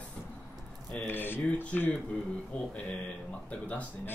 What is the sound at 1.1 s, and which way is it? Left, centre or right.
Speech, left.